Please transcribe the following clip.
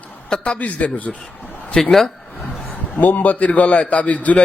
একটা তাবিজ দেন হুজুর, ঠিক না? মোমবাতির গলায় তাবিজ ঝুলাই।